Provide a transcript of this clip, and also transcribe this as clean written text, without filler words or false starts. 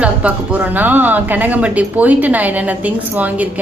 பார்க்க போகிறோன்னா, கனகம்பட்டி போயிட்டு நான் என்னென்ன திங்ஸ் வாங்கியிருக்கேன்.